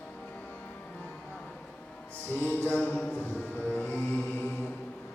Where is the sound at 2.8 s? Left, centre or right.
Left.